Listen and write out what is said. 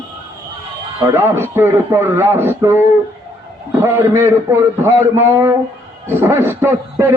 রাষ্ট্রের উপর রাষ্ট্র, ধর্মের উপর ধর্ম, শ্রেষ্ঠত্বের।